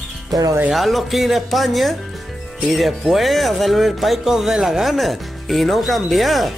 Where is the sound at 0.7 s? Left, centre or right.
Centre.